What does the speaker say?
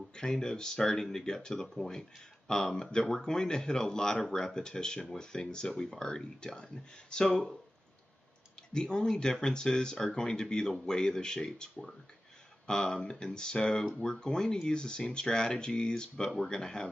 Kind of starting to get to the point that we're going to hit a lot of repetition with things that we've already done. So the only differences are going to be the way the shapes work. And so we're going to use the same strategies, but we're going to have